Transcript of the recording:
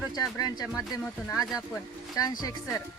च्या ब्रँडच्या माध्यमातून आज आपण चांद शेख सर.